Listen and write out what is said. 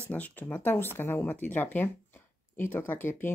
Nasz Mateusz z kanału Mati Drapie. I to takie piękne.